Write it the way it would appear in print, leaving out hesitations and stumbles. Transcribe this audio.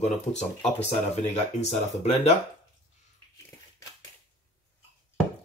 Gonna put some apple cider vinegar inside of the blender.